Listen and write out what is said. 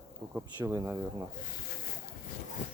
Только пчелы, наверное.